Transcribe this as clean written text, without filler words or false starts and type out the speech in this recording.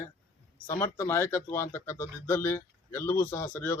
ಸಮರ್ಥ ನಾಯಕತ್ವ ಅಂತಕ್ಕಂಥದ್ದು ಇದ್ದಲ್ಲಿ ಎಲ್ಲವೂ ಸಹ ಸರಿಯೋಗ.